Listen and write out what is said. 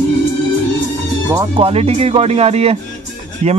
बहुत क्वालिटी की रिकॉर्डिंग आ रही है। ये।